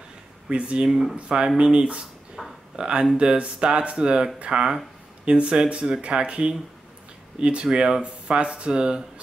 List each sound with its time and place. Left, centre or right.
0.5 s speech: right
0.8 s speech: centre
2.4 s a sound: centre
2.7 s speech: right